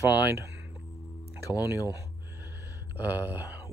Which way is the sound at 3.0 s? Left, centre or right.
Centre.